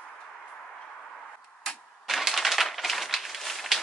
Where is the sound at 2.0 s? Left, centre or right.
Centre.